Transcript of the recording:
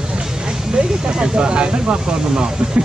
ហើយបងប្អូនមក។